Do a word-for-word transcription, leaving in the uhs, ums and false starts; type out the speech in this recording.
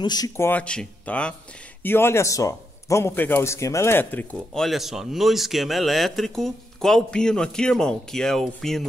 No chicote, tá? E olha só, vamos pegar o esquema elétrico. Olha só, no esquema elétrico, qual o pino aqui, irmão? Que é o pino